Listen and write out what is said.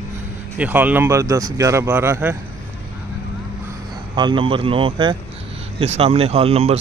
ये hall number 10, 11, 12 है, hall number 9 है, ये सामने हॉल नंबर।